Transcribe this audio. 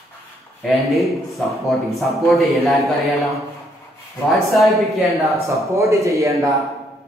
And supporting. Support ചെയ്യുക എല്ലാവർക്കും അറിയാലോ, പ്രോത്സാഹിപ്പിക്കേണ്ട, സപ്പോർട്ട് ചെയ്യേണ്ട.